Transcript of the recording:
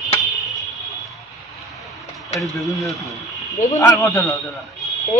একটু বেগুন দেবো। বেগুন। আর অত না, অত না।